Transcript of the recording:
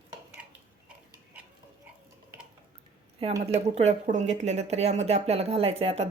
यामधल्या गुटळ्या फोडून घेतलेल्या, तर यामध्ये आपल्याला घालायचं आहे आता.